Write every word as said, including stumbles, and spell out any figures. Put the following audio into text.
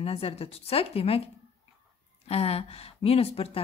Nazarda tutsak, demak, minus bir.